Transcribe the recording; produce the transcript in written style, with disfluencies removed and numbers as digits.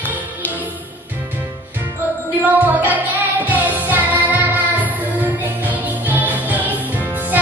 リボンをかけてシャラララ素敵に。